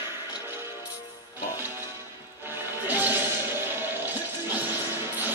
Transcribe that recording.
Fuck.